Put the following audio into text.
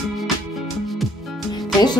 Конечно,